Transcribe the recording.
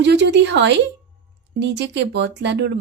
পুজো যদি হয় নিজেকে বদলানোর।